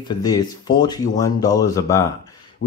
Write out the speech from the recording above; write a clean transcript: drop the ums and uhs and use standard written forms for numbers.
For this, $41 a bar.